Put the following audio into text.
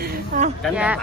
Dạ.